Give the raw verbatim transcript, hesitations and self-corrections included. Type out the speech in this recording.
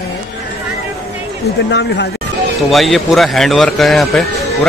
नाम लिखा। तो भाई ये पूरा हैंडवर्क है यहाँ पे पूरा।